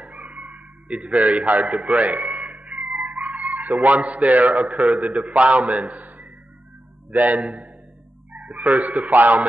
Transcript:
it's very hard to break. So once there occur the defilements, then the first defilement